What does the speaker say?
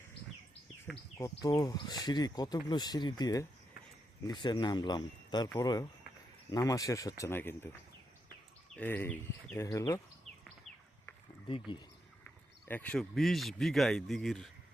কত সিঁড়ি, কতগুলো সিঁড়ি দিয়ে নিচে নামলাম, তারপরেও নামা শেষ হচ্ছে না কিন্তু। এ হলো দিঘি, 120 বিঘায় দিঘির।